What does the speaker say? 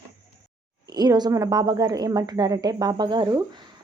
ఈరోజు మన బాబాగారు ఏమంటున్నారంటే, బాబాగారు.